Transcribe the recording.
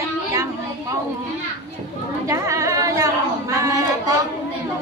Dòng bông giá dòng mà.